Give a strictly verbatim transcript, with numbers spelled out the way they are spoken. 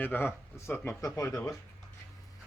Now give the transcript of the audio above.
Daha ıslatmakta fayda var.